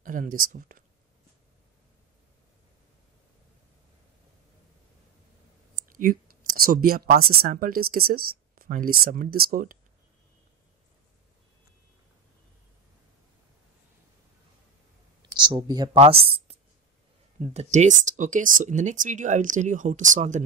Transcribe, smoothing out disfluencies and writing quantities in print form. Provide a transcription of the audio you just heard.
Run this code. So we have passed the sample test cases. Finally submit this code. So we have passed the test. Okay, so in the next video I will tell you how to solve the